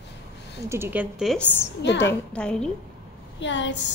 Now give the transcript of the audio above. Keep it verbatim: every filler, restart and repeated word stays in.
Did you get this? The Yeah. di- diary? Yeah, it's.